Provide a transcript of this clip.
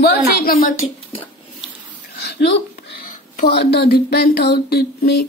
Worksheet number 3. Look for the different how to make.